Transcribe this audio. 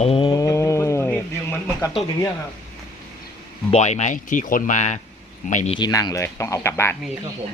โอ้ เรียงเหมือนกันโต๊ะอย่างเนี้ยครับ บ่อยไหมที่คนมาไม่มีที่นั่งเลยต้องเอากลับบ้าน มีครับผม